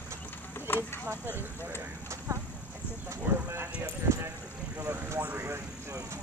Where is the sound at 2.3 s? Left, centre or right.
Right.